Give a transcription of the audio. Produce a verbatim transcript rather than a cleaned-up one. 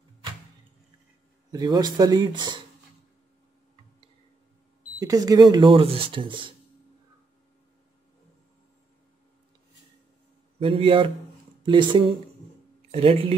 Reverse the leads. It is giving low resistance. When we are placing red lead.